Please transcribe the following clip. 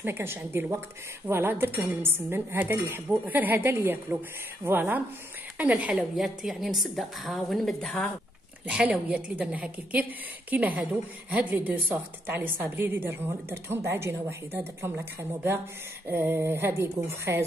ما كانش عندي الوقت. Voilà، درت لهم المسمن هذا اللي يحبوا، غير هذا اللي ياكلوا. Voilà، أنا الحلويات يعني نصدقها ونمدها. الحلويات اللي درناها كيف كيف كيما هادو، هاد les deux sortes تاع les sablés اللي درتهم بعجينه واحدة، درت لهم la crème au beurre، هادي goût fraise.